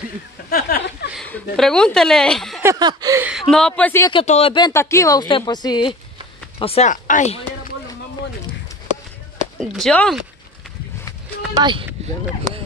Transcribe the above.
Pregúntele. No, pues sí, es que todo es venta aquí, va usted, pues sí. O sea, ay. Yo. Ay.